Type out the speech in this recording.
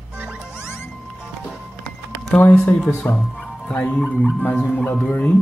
Então é isso aí, pessoal. Tá aí mais um emulador aí.